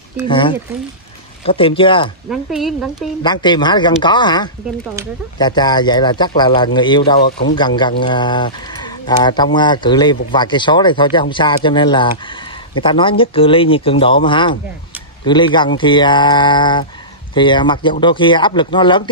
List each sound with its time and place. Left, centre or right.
0.3 s speech: centre
2.2 s speech: centre
3.2 s speech: centre
7.2 s speech: left
7.5 s speech: centre